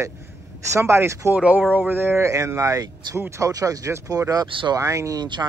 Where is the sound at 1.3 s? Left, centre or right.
Centre.